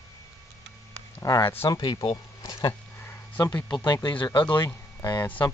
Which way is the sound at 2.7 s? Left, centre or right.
Left.